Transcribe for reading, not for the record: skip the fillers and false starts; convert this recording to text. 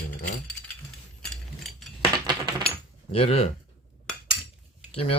입니다. 얘를 끼면.